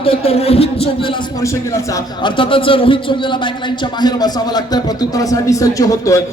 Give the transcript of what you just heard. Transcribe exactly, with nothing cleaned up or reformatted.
तो रोहित चोगलेला स्पर्श केल्याचा. अर्थातच रोहित चोगलेला बॅकलाईनच्या बाहेर बसावं लागतंय. प्रत्युत्तरासाठी सज्ज होतोय.